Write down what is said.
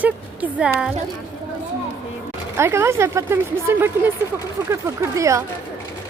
Çok güzel. Arkadaşlar, patlamış mısır makinesi fokur fokur fokur diyor.